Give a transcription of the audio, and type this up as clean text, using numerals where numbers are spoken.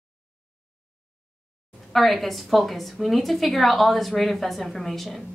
Alright guys, focus. We need to figure out all this RaiderFest information.